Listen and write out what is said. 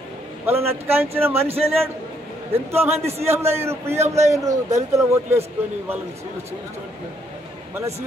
వాళ్ళని అటకాయించిన మనిషే లేడు. ఎంతో మంది సీఎంలు అయ్యారు, పిఎంలు అయ్యారు, దళితుల ఓట్లు వేసుకొని వాళ్ళని చూసి మన.